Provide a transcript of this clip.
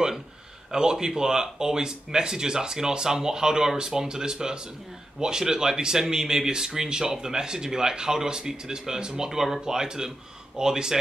A lot of people are always messages asking, oh Sam, how do I respond to this person? Yeah. What should it, like, they send me maybe a screenshot of the message and be like, how do I speak to this person? What do I reply to them? Or they say,